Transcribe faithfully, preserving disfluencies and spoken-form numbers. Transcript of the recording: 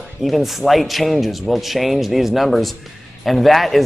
Even slight changes will change these numbers, and that is